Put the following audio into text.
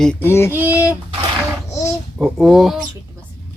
I, I, O, U.